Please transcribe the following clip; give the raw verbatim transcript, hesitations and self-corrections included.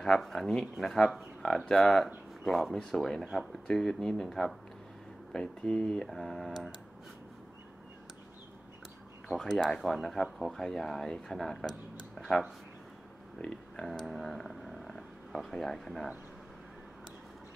ครับ อันนี้นะครับอาจจะกรอบไม่สวยนะครับ จืดนิดนึงครับ ไปที่ ขอขยายก่อนนะครับ ขอขยายขนาดก่อนนะครับ ขอขยายขนาด